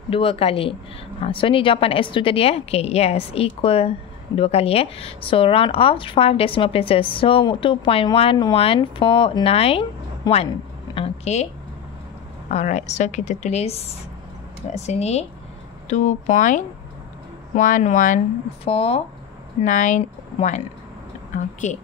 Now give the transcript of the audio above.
Dua kali. Ha, so ni jawapan S2 tadi eh. Okay, yes, equal dua kali eh. So round off 5 decimal places. So 2.11491. Okay. Alright, so kita tulis kat sini 2.11491. Okay.